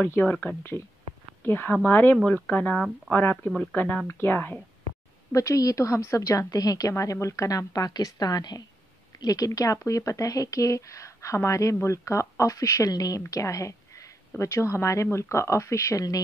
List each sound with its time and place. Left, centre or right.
0.0 s a woman's voice: left
2.4 s speech: centre
4.1 s a woman's voice: left
5.3 s a woman's voice: left
13.3 s a sound: left
14.3 s speech: left